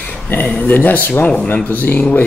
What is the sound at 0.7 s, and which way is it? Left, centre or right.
Speech, left.